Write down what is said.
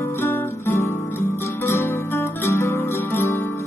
(no speech)